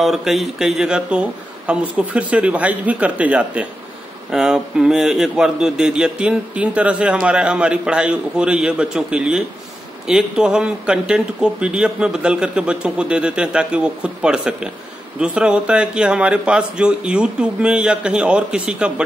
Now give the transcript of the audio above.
और कई कई जगह तो हम उसको फिर से रिवाइज भी करते जाते हैं। मैं एक बार दे दिया। तीन तरह से हमारी पढ़ाई हो रही है बच्चों के लिए। एक तो हम कंटेंट को PDF में बदल करके बच्चों को दे देते हैं ताकि वो खुद पढ़ सकें। दूसरा होता है कि हमारे पास जो यूट्यूब में या कहीं और किसी का।